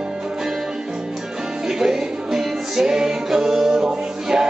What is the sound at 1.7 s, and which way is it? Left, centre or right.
Music, centre.